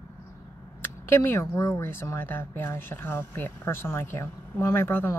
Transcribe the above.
Give me a real reason why the FBI should help a person like you. Well, my brother-in-law.